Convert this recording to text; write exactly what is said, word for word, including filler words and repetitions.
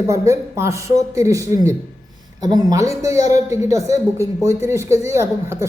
পারবেন পাঁচশো তিরিশ রিঙ্গিত। এবং মালিন্দো এয়ারের টিকিট আছে, বুকিং পঁয়ত্রিশ কেজি এবং হাতে।